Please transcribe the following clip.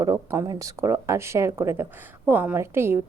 করো, কমেন্টস করো আর শেয়ার করে দাও। ও আমার একটা।